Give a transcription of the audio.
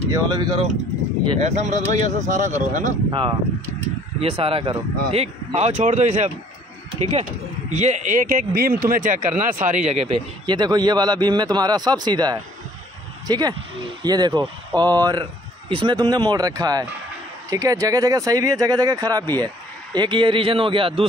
ये वाला भी करो। ये ऐसा अमृत भाई ऐसा सारा करो, है ना? हाँ ये सारा करो। हाँ। ठीक, आओ छोड़ दो इसे अब। ठीक है, ये एक एक बीम तुम्हें चेक करना है सारी जगह पे। ये देखो ये वाला बीम में तुम्हारा सब सीधा है, ठीक है। ये देखो, और इसमें तुमने मोड़ रखा है, ठीक है। जगह जगह सही भी है, जगह जगह ख़राब भी है। एक ये रीजन हो गया। दूसरा।